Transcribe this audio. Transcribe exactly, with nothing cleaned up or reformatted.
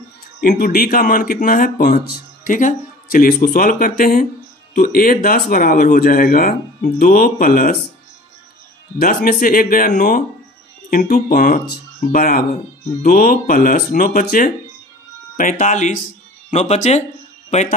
Into D का मान कितना है पाँच, ठीक है। चलिए इसको सॉल्व करते हैं। तो ए दस बराबर हो जाएगा दो प्लस दस में से एक गया नौ इंटू पाँच बराबर दो प्लस नौ पचे पैंतालीस, नौ पचे पैंतालीस।